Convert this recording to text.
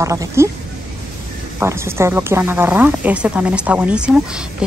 Barra de aquí. Para si ustedes lo quieran agarrar. Este también está buenísimo.